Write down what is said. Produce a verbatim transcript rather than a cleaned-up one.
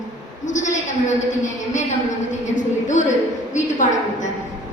முதுகலை தமிழ் வந்துட்டீங்க, எம்ஏ தமிழ் வந்துட்டீங்கன்னு சொல்லிட்டு ஒரு வீட்டு பாடம் கொடுத்தார்.